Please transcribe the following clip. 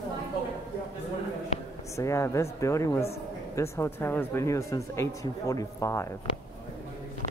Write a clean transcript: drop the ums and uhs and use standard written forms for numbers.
So yeah, this hotel has been here since 1845.